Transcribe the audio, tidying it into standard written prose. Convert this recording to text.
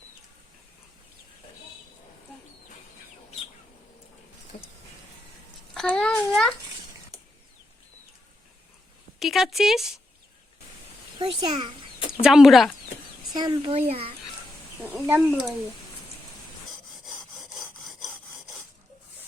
কি খাচ্ছিস? জাম্বুরা। জাম্বুরা। জাম্বুরা।